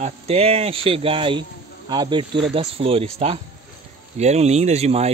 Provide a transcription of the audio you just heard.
Até chegar aí a abertura das flores, tá? Vieram lindas demais.